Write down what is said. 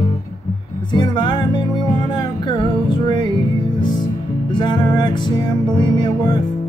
Is the environment we want our girls raised? Is anorexia and bulimia worth